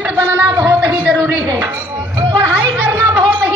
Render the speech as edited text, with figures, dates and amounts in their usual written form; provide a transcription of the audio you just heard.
बनना बहुत ही जरूरी है, पढ़ाई करना बहुत ही।